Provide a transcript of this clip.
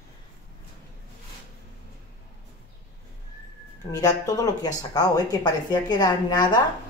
Mirad todo lo que ha sacado, ¿eh? Que parecía que era nada.